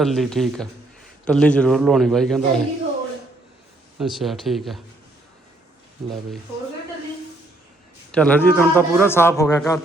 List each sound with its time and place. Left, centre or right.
0.0 s speech: centre
3.9 s speech: centre
8.1 s a man's voice: centre